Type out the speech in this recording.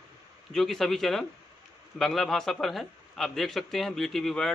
जो कि सभी चैनल बांग्ला भाषा पर है। आप देख सकते हैं BTV world.